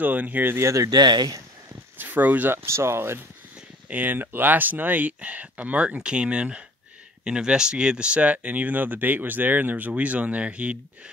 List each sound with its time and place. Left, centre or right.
0.0 s speech: right
2.0 s speech: right
2.5 s speech: right
3.9 s speech: right